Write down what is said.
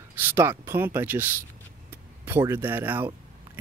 Stock pump, I just ported that out.